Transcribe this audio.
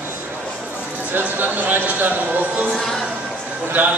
Selbst dann bereite ich da noch auf und dann.